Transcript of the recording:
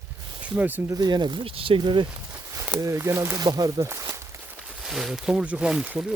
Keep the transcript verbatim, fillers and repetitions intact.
Şu mevsimde de yenebilir. Çiçekleri e, genelde baharda e, tomurcuklanmış oluyor.